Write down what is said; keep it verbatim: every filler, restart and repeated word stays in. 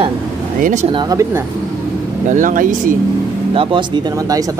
Ayan na siya, nakakabit na. Ganun lang ka-easy. Tapos dito naman tayo sa